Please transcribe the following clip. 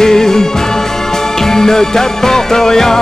Il ne t'apporte rien.